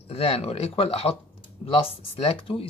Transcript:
than or equal، أحط plus slack 2.